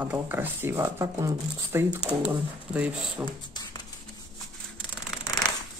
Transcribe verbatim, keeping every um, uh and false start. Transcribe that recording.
Падал красиво, а так он стоит колом, да и все.